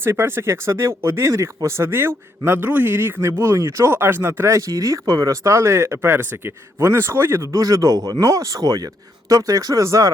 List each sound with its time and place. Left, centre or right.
0.0 s speech: right
7.4 s speech: right